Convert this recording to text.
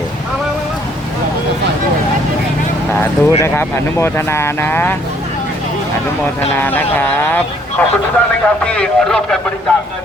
สาธุนะครับ อนุโมทนานะ อนุโมทนานะครับ ขอบคุณทุกท่านนะครับที่ร่วมกันบริจาคเงิน